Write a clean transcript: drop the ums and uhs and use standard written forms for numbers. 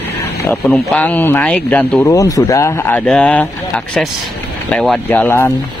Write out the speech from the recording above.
Penumpang naik dan turun sudah ada akses lewat jalan.